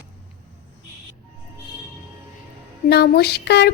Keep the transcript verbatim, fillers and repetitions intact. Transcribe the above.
নমস্কার।